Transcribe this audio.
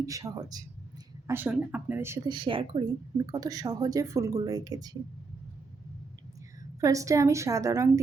সহজ। আসুন আপনাদের সাথে শেয়ার করি আমি কত সহজে ফুলগুলো এঁকেছি। ফার্স্টে আমি সাদা রং।